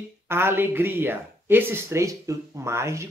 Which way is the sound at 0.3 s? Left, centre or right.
Right.